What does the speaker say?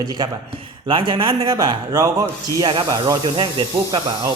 ชิกครับหลังจากนั้นนะครับเราก็เจียครับรอจนแห้งเสร็จปุ๊บครับเอา